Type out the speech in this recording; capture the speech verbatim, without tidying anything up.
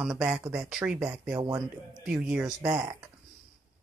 On the back of that tree back there one few years back.